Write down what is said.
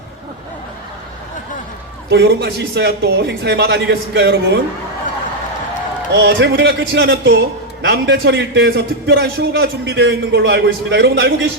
또 이런 맛이 있어야 또 행사의 맛 아니겠습니까, 여러분? 제 무대가 끝이 나면 또 남대천 일대에서 특별한 쇼가 준비되어 있는 걸로 알고 있습니다. 여러분 알고 계시죠?